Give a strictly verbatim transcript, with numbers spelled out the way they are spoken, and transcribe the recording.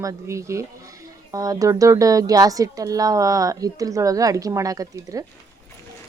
ಮದ್ವಿಗೆ. ದೊಡ್ಡ ದೊಡ್ಡ ಗ್ಯಾಸ್ ಇಟ್ಟೆಲ್ಲ ಹಿತ್ತಲದೊಳಗೆ ಅಡ್ಗೆ ಮಾಡಾಕತ್ತಿದ್ರು.